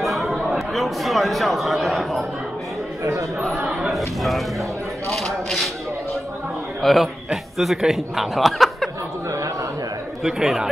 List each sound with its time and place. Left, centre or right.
0.0 s speech: centre
3.0 s speech: right
3.8 s speech: centre
6.8 s a man's voice: centre
10.2 s speech: centre